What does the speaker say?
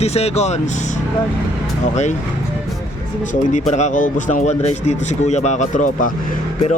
Seconds. Okay. So hindi pa nakakaubos ng one rice dito si Kuya, mga katropa. Pero